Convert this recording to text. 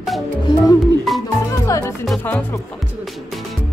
수면 사이즈 진짜 자연스럽다. 그치, 그치.